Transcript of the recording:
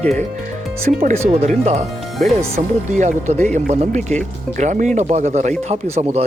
ಸಿಂಪಡಿಸುವುದರಿಂದ ಬೆಳೆ ಸಮೃದ್ಧಿಯಾಗುತ್ತದೆ ಎಂಬ ನಂಬಿಕೆ ಗ್ರಾಮೀಣ ಭಾಗದ ರೈತಾಪಿ ಸಮುದಾಯ.